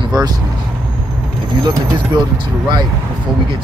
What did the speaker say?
Universities. If you look at this building to the right before we get